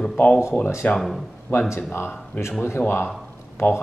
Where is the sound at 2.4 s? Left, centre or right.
Left.